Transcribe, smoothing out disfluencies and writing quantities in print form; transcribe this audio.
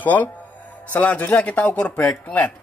Volt. Selanjutnya kita ukur backlight.